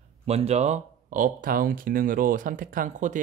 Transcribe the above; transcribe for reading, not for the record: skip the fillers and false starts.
먼저 up, down 기능으로 선택한 코드의